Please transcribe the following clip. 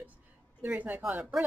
The reason I call it a